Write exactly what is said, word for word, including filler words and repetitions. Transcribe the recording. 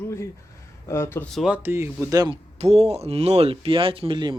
Другі. Е, Торцувати їх будемо по нуль цілих п'ять десятих міліметра.